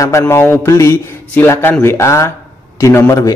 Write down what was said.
Sampai mau beli silahkan WA di nomor